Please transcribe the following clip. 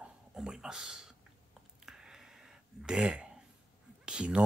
思います。で、昨日。